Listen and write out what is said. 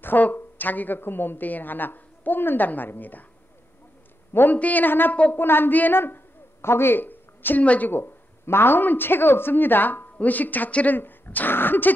턱 자기가 그 몸뚱이 하나 뽑는단 말입니다. 몸뚱이 하나 뽑고 난 뒤에는 거기 짊어지고 마음은 채가 없습니다. 의식 자체를 전체.